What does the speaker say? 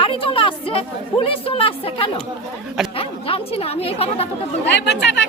গাড়ি চলে আসছে, পুলিশ চলে আসছে কেন? হ্যাঁ, জানছি না আমি এই কথাটা তোকে বলতে।